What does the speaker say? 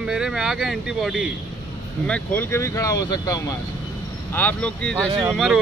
मेरे में आ गए एंटीबॉडी, मैं खोल के भी खड़ा हो सकता हूँ मास्क। आप लोग की जैसी उम्र।